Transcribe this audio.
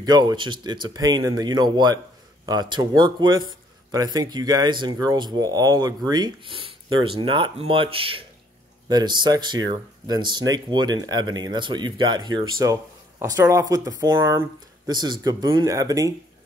Go. It's a pain in the you know what to work with, but I think you guys and girls will all agree there is not much that is sexier than snakewood and ebony, and that's what you've got here. So I'll start off with the forearm. This is Gaboon ebony.